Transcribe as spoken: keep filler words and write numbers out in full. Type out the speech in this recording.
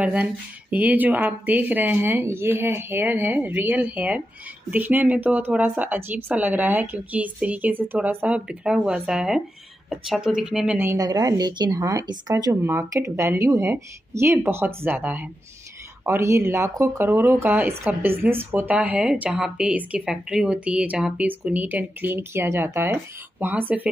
वर्धन, ये जो आप देख रहे हैं ये है हेयर है, रियल हेयर। दिखने में तो थोड़ा सा अजीब सा लग रहा है क्योंकि इस तरीके से थोड़ा सा बिखरा हुआ सा है, अच्छा तो दिखने में नहीं लग रहा है, लेकिन हाँ इसका जो मार्केट वैल्यू है ये बहुत ज़्यादा है और ये लाखों करोड़ों का इसका बिजनेस होता है। जहाँ पे इसकी फैक्ट्री होती है, जहाँ पे इसको neat and clean किया जाता है, वहाँ से फिर।